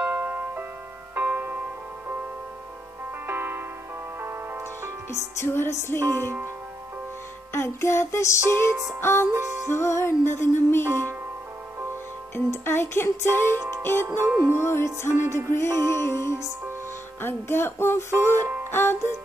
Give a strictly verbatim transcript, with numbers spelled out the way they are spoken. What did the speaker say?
It's too hard to sleep. I got the sheets on the floor, nothing on me. And I can't take it no more, it's hundred degrees. I got one foot out the